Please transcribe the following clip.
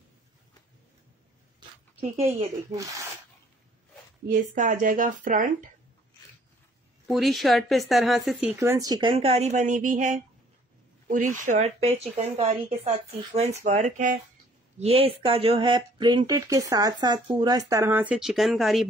ठीक है, ये देखें, ये इसका आ जाएगा फ्रंट। पूरी शर्ट पे इस तरह से सीक्वेंस चिकनकारी बनी हुई है, पूरी शर्ट पे चिकनकारी के साथ सीक्वेंस वर्क है। ये इसका जो है प्रिंटेड के साथ साथ पूरा इस तरह से चिकनकारी।